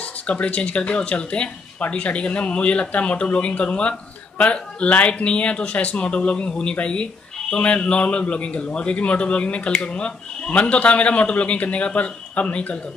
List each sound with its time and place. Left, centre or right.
0.0 s a man's voice: left